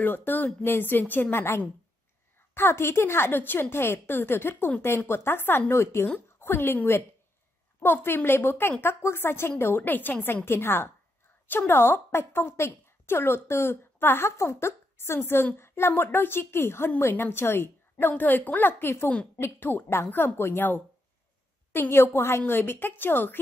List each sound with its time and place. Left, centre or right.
0.0 s a woman's voice: left